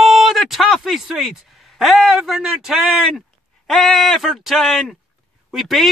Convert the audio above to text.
The toffee sweets! Everton! Everton! We beat.